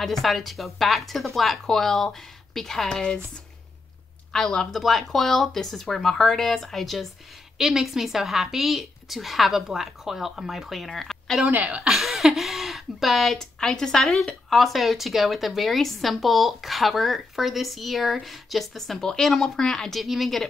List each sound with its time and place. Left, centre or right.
0.0 s speech: centre
4.3 s speech: centre
11.4 s speech: right
11.8 s speech: centre